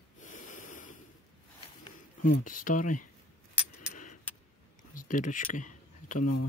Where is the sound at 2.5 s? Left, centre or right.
Left.